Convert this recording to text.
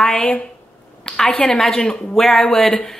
I can't imagine where I would